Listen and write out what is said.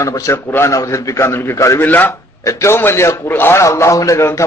പക്ഷെ ഖുർആൻ അവതരിപ്പിക്കാൻ നബിക്ക് കഴിവില്ല. ഏറ്റവും വലിയ ഖുർആൻ അള്ളാഹുവിന്റെ ഗ്രന്ഥം.